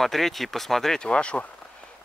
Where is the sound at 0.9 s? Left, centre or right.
Left.